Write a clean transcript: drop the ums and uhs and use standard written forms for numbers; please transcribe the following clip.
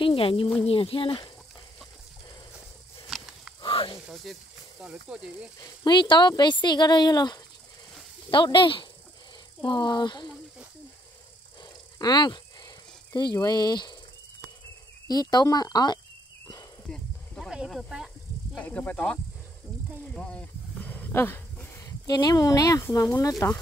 Cái nhà như mua nhà thế nè. Mấy tao bị xì cái đây rồi. Tao đây. Wow. À, cứ vậy. Ý tao mà ở. Ờ. Giờ nếu mua nè mà mua nó to.